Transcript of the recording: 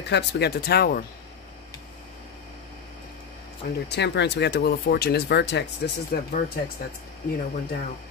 Cups, we got the Tower. Under Temperance, we got the Wheel of Fortune. This vertex, this is the vertex that's, you know, went down.